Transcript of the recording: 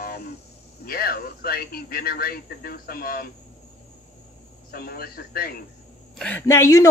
Yeah, looks like he's getting ready to do some malicious things. Now, you know.